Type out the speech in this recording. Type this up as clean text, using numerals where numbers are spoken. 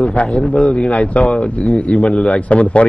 Fashionable. I saw even like some of the foreign.